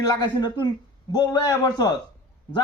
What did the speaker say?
লাগাইছি না, তুই বউ লয়ে বসছস।